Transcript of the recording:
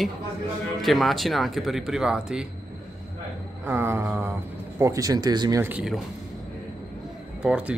Che macina anche per i privati a pochi centesimi al chilo. Porti.